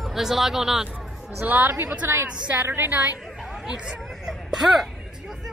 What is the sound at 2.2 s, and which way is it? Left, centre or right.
Speech, right.